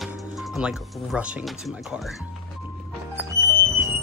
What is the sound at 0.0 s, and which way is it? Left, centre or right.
Speech, centre.